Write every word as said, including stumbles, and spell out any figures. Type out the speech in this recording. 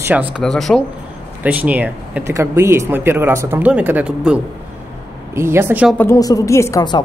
Сейчас, когда зашел, точнее, это как бы и есть мой первый раз в этом доме, когда я тут был. И я сначала подумал, что тут есть консал.